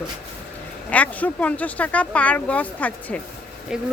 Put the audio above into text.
150 টাকা পার গজ থাকছে এগুলো।